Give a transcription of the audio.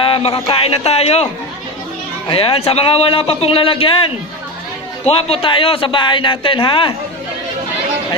Makakain na tayo. Ayan, sa mga wala pa pong lalagyan, kuha po tayo sa bahay natin, ha?